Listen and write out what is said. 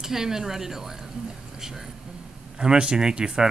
Came in ready to win, for sure. How much do you think you fed